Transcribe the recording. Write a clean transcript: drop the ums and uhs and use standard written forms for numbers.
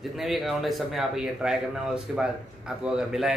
जितने भी अकाउंट है सब में आप ये ट्राई करना और उसके बाद आपको अगर मिला है।